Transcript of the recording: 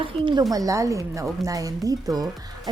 Aking lumalalim na ugnayan dito.